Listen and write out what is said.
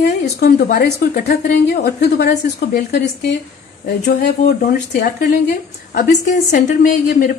है। इसको हम दोबारा इसको इकट्ठा करेंगे और फिर दोबारा से इसको बेलकर इसके जो है वो डोनट्स तैयार कर लेंगे। अब इसके सेंटर में ये मेरे